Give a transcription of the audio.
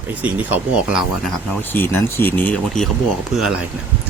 ไอสิ่งที่เขาบอกเราอะนะครับแล้วขีดนั้นขีดนี้บางทีเขาบอกเพื่ออะไรนะ